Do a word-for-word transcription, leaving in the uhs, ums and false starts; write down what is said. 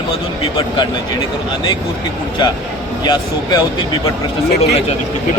मधून बिबट काढणं, जेणेकरून अनेक गोष्टी पुढच्या या सोप्या होतील बिबट प्रश्न सोडवण्याच्या दृष्टिकोनातून.